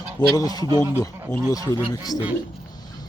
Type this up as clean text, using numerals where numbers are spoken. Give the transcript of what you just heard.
Bu arada su dondu. Onu da söylemek isterim.